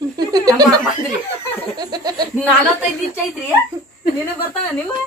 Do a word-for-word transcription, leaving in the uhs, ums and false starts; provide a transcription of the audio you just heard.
ನಮ್ಮ ಮಾಮಂದ್ರಿ ನಲವತ್ತೈದು ಇಂಚ್ ಐತ್ರಿ. ನಿನಗ್ ಬರ್ತಾವ ನೀವು?